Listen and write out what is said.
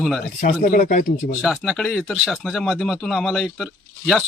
होणार आहे. शासनाकडे काय तुमची मागणी? शासनाकडे तर शासनाच्या माध्यमातून आम्हाला एकतर या.